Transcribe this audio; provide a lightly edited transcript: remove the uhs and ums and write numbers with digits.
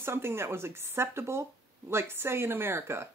Something that was acceptable, like say in America.